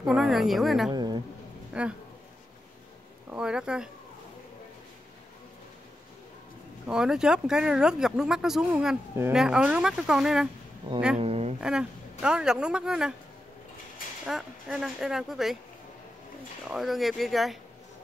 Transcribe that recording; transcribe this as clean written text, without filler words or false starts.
Của nó là nhiễu này nè. Nè. Ôi đất ơi. Rồi nó chớp một cái nó rớt giọt nước mắt nó xuống luôn anh. Nè, nước mắt nó còn đây nè. Nè, đây nè. Đó, giọt nước mắt nó nè. Đó, đây nè quý vị. Trời ơi, tội nghiệp gì trời.